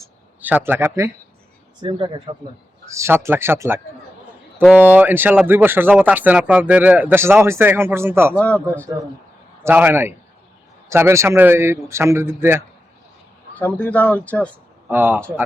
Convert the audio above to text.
7 লাখ। আপনি? সেম টাকা, 7 লাখ। 7 লাখ, 7 লাখ। তো ইনশাল্লাহ 2 বছর যাবত আসছেন, আপনাদের দেশে যাওয়া হয়েছে এখন পর্যন্ত? না, দেশে। যাওয়া হয় নাই। যাবেন সামনে, এই সামনের দিক দিয়ে? সামনের দিকে যাওয়ার ইচ্ছা আছে। ও।